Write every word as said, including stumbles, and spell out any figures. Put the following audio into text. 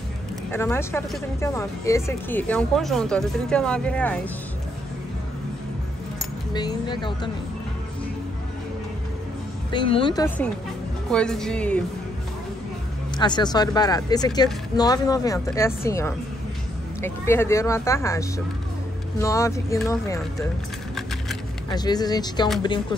Era mais caro que trinta e nove. Esse aqui é um conjunto, ó, de trinta e nove reais. Bem legal também. Tem muito, assim, coisa de acessório barato. Esse aqui é nove e noventa. É assim, ó. É que perderam a tarraxa. nove e noventa. Às vezes a gente quer um brinco